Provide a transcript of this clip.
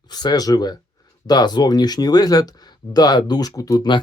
Все живе. Да, зовнішній вигляд, да, дужку тут.